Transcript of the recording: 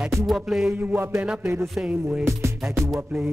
Like you a play, you a play, and I play the same way. Like you a play.